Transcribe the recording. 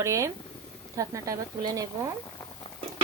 পরে ঢাকনাটা এবার তুলে নেব।